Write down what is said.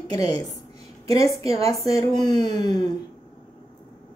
¿Crees? ¿Crees que va a ser un